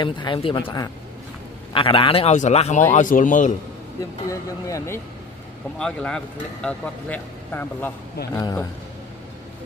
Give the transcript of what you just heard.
មថែមទៀតបានស្អាតអាកដានេះឲ្យស្រឡះមកឲ្យស្រួលមើល ទៀមទាយើងមានអានេះកុំឲ្យកលាវាធ្លាក់គាត់ធ្លាក់តាមប្រឡោះអានេះទុក។